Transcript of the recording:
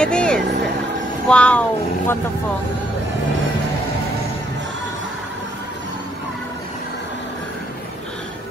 It is. Wow, wonderful.